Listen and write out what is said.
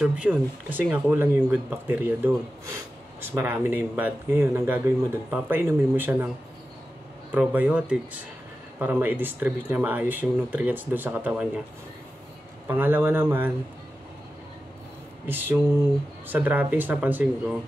Yun. Kasi nga kulang yung good bacteria doon. Mas marami na yung bad. Ngayon, ang gagawin mo doon, papainumin mo siya ng probiotics para ma-distribute niya maayos yung nutrients doon sa katawan niya. Pangalawa naman is yung sa droppings, napansin ko.